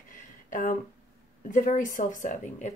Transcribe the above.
They're very self-serving.